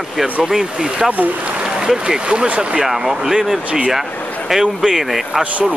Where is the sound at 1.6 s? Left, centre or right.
Centre.